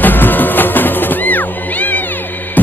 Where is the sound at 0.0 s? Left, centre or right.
Left.